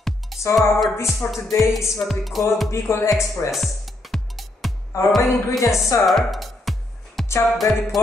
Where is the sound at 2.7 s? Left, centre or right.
Left.